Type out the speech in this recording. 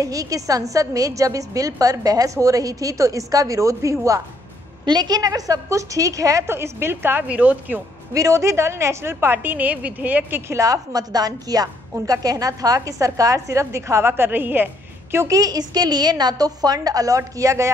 रही कि संसद में जब इस बिल पर बहस हो रही थी तो इसका विरोध भी हुआ। लेकिन अगर सब कुछ ठीक है तो इस बिल का विरोध क्यों? विरोधी दल नेशनल पार्टी ने विधेयक के खिलाफ मतदान किया। उनका कहना था कि सरकार सिर्फ दिखावा कर रही है, क्योंकि इसके लिए ना तो फंड अलॉट किया गया।